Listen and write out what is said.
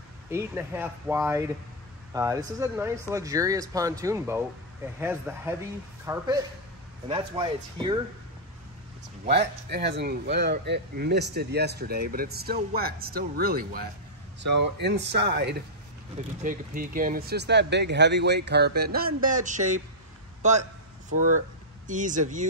8.5 wide. This is a nice luxurious pontoon boat. It has the heavy carpet, and that's why it's here. It's wet. It hasn't, well, it misted yesterday, but it's still wet, still really wet. So inside, if you take a peek in, it's just that big heavyweight carpet, not in bad shape, but for ease of use.